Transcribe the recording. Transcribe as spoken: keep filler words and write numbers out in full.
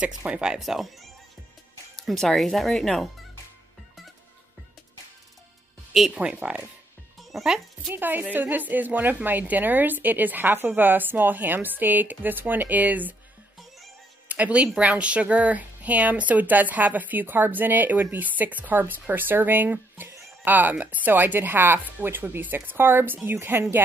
six point five, so I'm sorry, is that right? No. eight point five. Okay. Hey guys, so, so this is one of my dinners. It is half of a small ham steak. This one is, I believe, brown sugar ham, so it does have a few carbs in it. It would be six carbs per serving. Um, so I did half, which would be six carbs. You can get